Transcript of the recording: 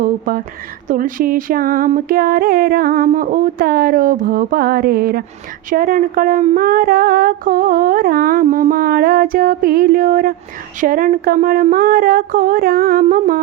પાર. તુલસી શ્યામ ક્યારે રામ ઉતારો ભવપારે રામ. શરણ કળમાં રાખો રામ, માળા જપી લ્યો રામ. શરણ કમળમાં રાખો રામ.